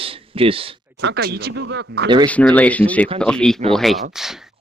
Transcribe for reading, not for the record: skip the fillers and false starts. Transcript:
Juice. There is a relationship of equal hate.